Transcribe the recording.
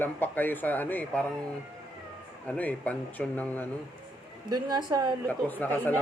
Lampak kayo sa ano eh, parang ano eh, pansyon ng ano. Doon nga sa luto. Tapos.